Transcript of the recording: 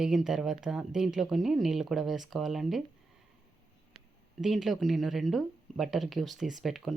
వేగిన తర్వాత దీంట్లో కొన్ని నీళ్ళు కూడా వేసుకోవాలండి. దీంట్లో నేను 2 బటర్ క్యూబ్స్ తీసి పెట్టుకున్నాను.